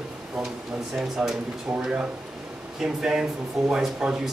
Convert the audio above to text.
from Monsanto in Victoria, Kim Fan from Four Ways Produce.